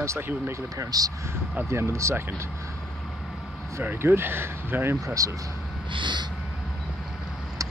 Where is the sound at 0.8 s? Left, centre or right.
Right.